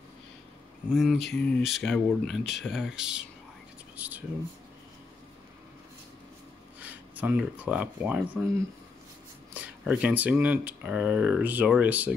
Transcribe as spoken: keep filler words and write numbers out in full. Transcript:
Wind King, Sky Warden attacks. Gets plus two. Thunderclap Wyvern. Hurricane Signet or Zoria Signet.